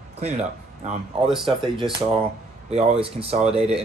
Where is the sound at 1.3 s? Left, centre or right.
Centre.